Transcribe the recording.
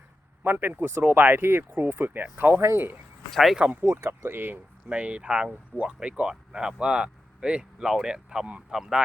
มันเป็นกุศโลบายที่ครูฝึกเนี่ยเขาให้ใช้คำพูดกับตัวเองในทางบวกไว้ก่อนนะครับ ว่าเฮ้ยเราเนี่ยทำได้